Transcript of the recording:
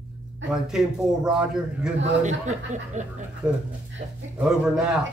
Right, 10-4, Roger. Good buddy. Over and out.